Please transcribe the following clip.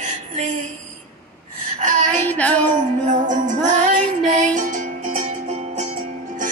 I don't know my name.